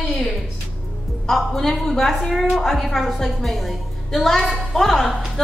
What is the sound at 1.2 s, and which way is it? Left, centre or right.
A woman's voice, centre.